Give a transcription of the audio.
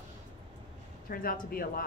Turns out to be a lot.